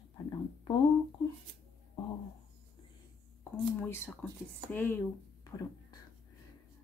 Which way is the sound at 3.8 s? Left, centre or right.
Centre.